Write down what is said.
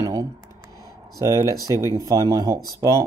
So let's see if we can find my hotspot.